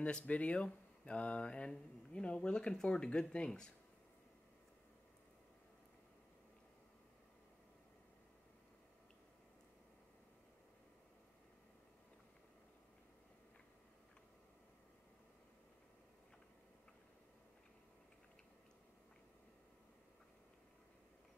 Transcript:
In this video, and you know, we're looking forward to good things.